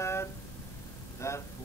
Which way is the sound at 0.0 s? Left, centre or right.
Left.